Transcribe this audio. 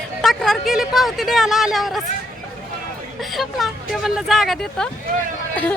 तक्रार केली पावती द्यायला आल्यावरच. ते म्हणलं जागा देतो.